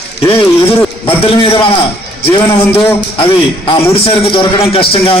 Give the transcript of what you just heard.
ఏ ఎదురు బద్దల మీద మన జీవనం ఉందో అది ఆ ముడి సరుకు దొరకడం కష్టంగా.